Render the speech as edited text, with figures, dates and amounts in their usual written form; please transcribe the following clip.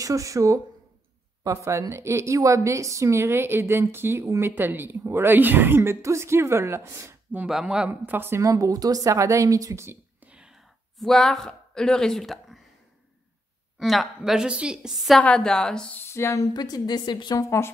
Chocho, pas fan. Et Iwabe, Sumire et Denki ou Metali. Voilà, ils mettent tout ce qu'ils veulent là. Bon bah moi, forcément, Boruto, Sarada et Mitsuki. Voir le résultat. Ah, bah je suis Sarada. J'ai une petite déception, franchement.